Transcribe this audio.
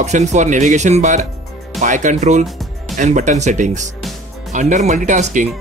Option for navigation bar, PieControl and button settings. Under multitasking,